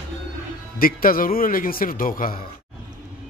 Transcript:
दिखता ज़रूर है लेकिन सिर्फ धोखा है।